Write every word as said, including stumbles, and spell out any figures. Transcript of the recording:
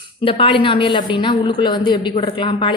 இந்த பாலினாமியல் அப்படின்னா உள்ளுக்குள்ளே வந்து எப்படி கூட இருக்கலாம். பாலி.